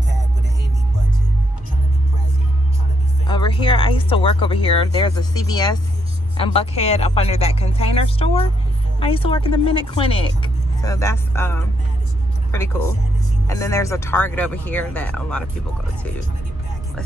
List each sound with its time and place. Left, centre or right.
3.3 s speech: centre